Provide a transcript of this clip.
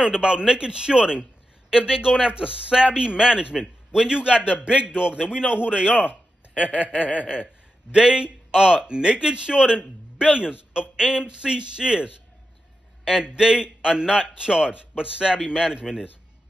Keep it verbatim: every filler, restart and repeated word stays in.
About naked shorting if they're going after Sabby management when you got the big dogs and we know who they are? They are naked shorting billions of A M C shares and they are not charged, but Sabby management is.